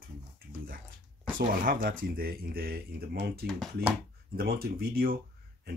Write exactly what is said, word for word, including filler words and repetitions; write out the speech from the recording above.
to, to do that. So I'll have that in the in the in the mounting clip, in the mounting video. And.